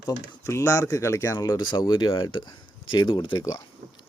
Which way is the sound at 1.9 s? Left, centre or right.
Left.